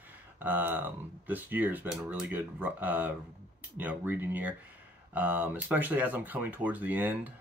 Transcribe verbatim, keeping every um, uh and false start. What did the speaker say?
Um, this year's been a really good, uh, you know, reading year, um, especially as I'm coming towards the end.